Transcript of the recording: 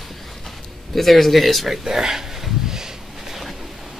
But there's it is right there.